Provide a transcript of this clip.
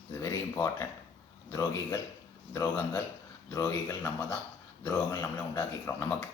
இது very important. துரோகிகள், துரோகங்கள், துரோகிகள் நம்ம தான், துரோகங்கள் நம்மளே உண்டாக்கிக்கிறோம். நமக்கு.